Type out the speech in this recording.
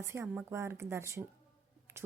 అమ్మవారికి దర్శనం.